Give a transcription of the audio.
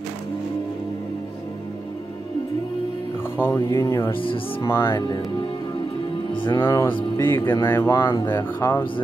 The whole universe is smiling. The universe big and I wonder how.